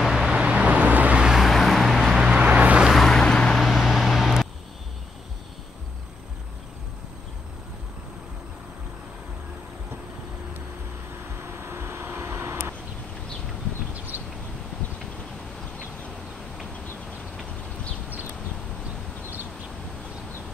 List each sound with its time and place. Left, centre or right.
0.0 s vehicle: centre
0.4 s vehicle: right
1.2 s vehicle: centre
1.5 s vehicle: centre
2.1 s vehicle: centre
3.1 s vehicle: centre
3.5 s vehicle: centre
11.3 s vehicle: right
13.9 s a sound: right